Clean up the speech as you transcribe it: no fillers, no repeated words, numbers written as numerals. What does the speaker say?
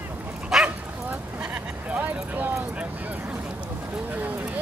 Hot dog.